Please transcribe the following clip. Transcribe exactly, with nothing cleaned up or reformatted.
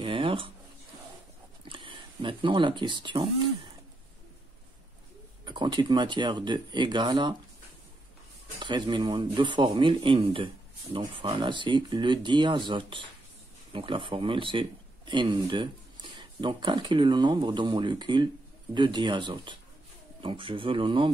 Maintenant, la question, la quantité de matière deux égale à treize mille de formule N deux. Donc voilà, c'est le diazote. Donc la formule, c'est N deux. Donc calculer le nombre de molécules de diazote. Donc je veux le nombre.